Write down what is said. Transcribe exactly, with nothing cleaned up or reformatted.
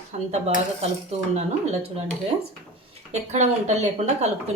అంత బాగా కలుపుతూ ఉన్నాను. ఇలా చూడండి ఫ్రెండ్స్, ఎక్కడ ఉంటలు లేకుండా కలుపుతూ.